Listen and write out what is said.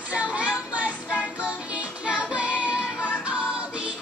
So help us start looking. Now where are all the